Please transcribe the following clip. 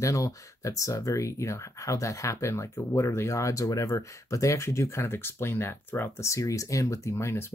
That's very, you know, how that happened, like what are the odds or whatever. But they actually do kind of explain that throughout the series and with the -1.